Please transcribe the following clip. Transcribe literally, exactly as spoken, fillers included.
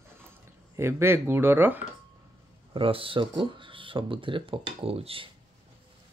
ଏବେ ଗୁଡ଼ର ରସକୁ ସବୁଥିରେ ପକଉଛି।